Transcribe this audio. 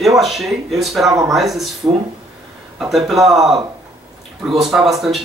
Eu esperava mais desse fumo, até por gostar bastante.